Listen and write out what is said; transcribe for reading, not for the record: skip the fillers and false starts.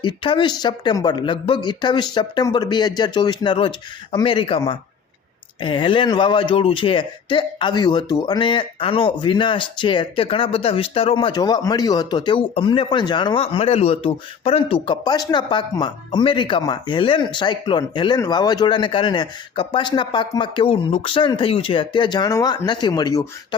28 September, લગભગ 28 September 2024ના રોજ અમેરિકામાં હેલેન વાવાઝોડું છે તે આવ્યું હતું અને આનો વિનાશ છે તે ઘણા બધા વિસ્તારોમાં જોવા મળ્યો હતો તેવું અમને પણ જાણવા મળેલું હતું. પરંતુ કપાસના પાકમાં અમેરિકામાં હેલેન સાયક્લોન, હેલેન વાવાઝોડાને કારણે કપાસના પાકમાં કેવું નુકસાન થયું છે તે જાણવા નથી મળ્યું.